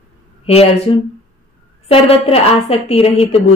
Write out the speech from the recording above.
હે અર્જુન, સર્વત્ર આસક્તિ રહિત.